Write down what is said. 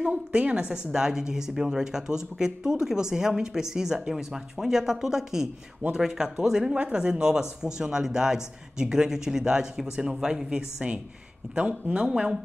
Não tem a necessidade de receber o Android 14, porque tudo que você realmente precisa em um smartphone já está tudo aqui. O Android 14 ele não vai trazer novas funcionalidades de grande utilidade que você não vai viver sem. Então não é um